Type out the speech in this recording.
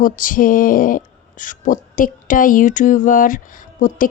হচ্ছে প্রত্যেকটা ইউটিউবার, প্রত্যেক।